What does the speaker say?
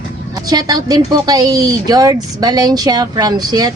Shout out din po kay George Valencia from